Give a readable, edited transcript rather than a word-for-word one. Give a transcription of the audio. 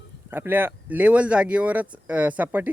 आपल्या लेवल जागेवरच सपाटी.